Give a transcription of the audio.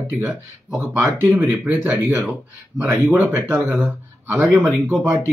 పార్టీగా ఒక పార్టీని మీరు ఎప్పుడైతే అడిగారో మరి అవి కూడా పెట్టాలి కదా. అలాగే మరి ఇంకో పార్టీ.